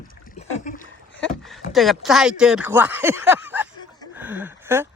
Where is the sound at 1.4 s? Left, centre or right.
Centre.